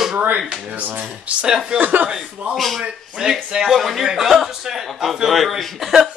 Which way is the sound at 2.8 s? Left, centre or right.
Centre.